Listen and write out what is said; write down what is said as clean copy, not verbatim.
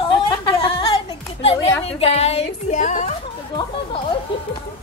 Oh my God! Nagkita na mi, guys. Yeah. Nagwapa ba, oy?